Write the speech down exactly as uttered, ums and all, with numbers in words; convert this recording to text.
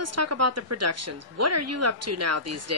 Let's talk about the productions. What are you up to now these days?